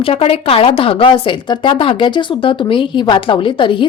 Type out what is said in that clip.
तुमच्याकडे काळा धागा असेल तर त्या धाग्याची सुद्धा तुम्ही ही वात लावली तरीही.